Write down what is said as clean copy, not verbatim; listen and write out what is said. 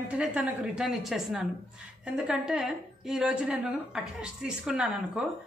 వెంటనే తనకు రిటర్న్ ఇచ్చేసినాను. ఎందుకంటే ఈరోజు నేను ఆ క్యాష్ తీసుకున్నాను అనుకో,